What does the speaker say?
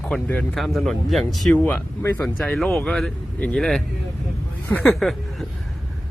คนเดินข้ามถนนอย่างชิวอ่ะ ไม่สนใจโลกก็อย่างนี้เลย